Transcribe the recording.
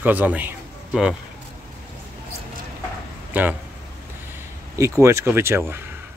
Uszkodzonej. No. No. I kółeczko wycięło.